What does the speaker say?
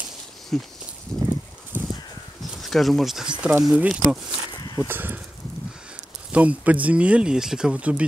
Скажу, может, странную вещь, но вот в том подземелье, если кого-то убить,